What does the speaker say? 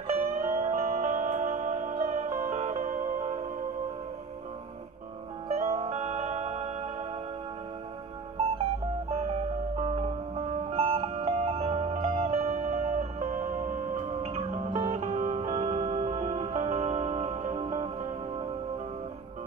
(no speech)